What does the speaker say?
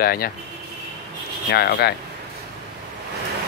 Đề nha. Rồi ok.